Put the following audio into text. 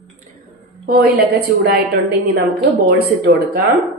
ഓയിലൊക്കെ ചൂടായിട്ടുണ്ട്. ഇനി നമുക്ക് ബോൾസ് ഇട്ട് കൊടുക്കാം.